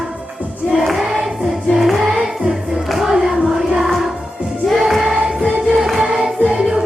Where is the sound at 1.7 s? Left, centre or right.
Centre.